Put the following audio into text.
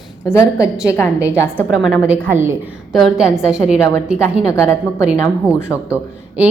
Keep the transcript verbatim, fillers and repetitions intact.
जर कच्चे कांदे जास्त प्रमाणामध्ये खाल्ले तर त्यांचा शरीरावरती काही नकारात्मक परिणाम होऊ शकतो. एक.